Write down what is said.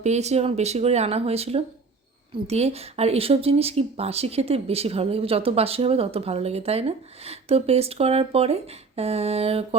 পেয়েছি যখন বেশি করে আনা হয়েছিল দিয়ে। আর এসব জিনিস কি বাসি খেতে বেশি ভালো লাগে, যত বাসি হবে তত ভালো লাগে, তাই না? তো পেস্ট করার পরে।